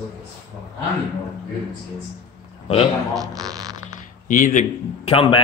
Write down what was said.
Sick as fuck. I don't even know what to do in this case. Well, you either come back.